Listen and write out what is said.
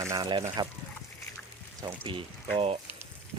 านานแล้วนะครับ2 ปีก็